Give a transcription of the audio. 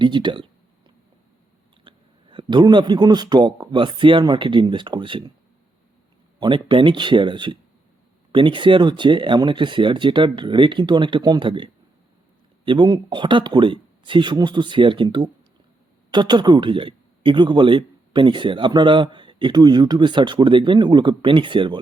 Digital. ধরুন আপনি কোনো স্টক বা শেয়ার মার্কেটে ইনভেস্ট করেছেন, অনেক প্যানিক শেয়ার আছে। প্যানিক শেয়ার হচ্ছে এমন একটা শেয়ার যেটার রেট কিন্তু অনেকটা কম থাকে এবং হঠাৎ করে সেই সমস্ত শেয়ার কিন্তু চচ্চর করে উঠে যায়। এগুলোকে বলে প্যানিক শেয়ার। আপনারা একটু ইউটিউবে সার্চ করে দেখবেন, ওগুলোকে প্যানিক শেয়ার বলে।